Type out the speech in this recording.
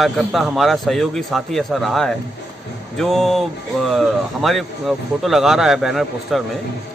कार्यकर्ता हमारा सहयोगी साथी ऐसा रहा है जो हमारी फोटो लगा रहा है बैनर पोस्टर में।